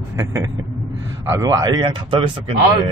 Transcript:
아, 그럼 아예 그냥 답답했었겠네.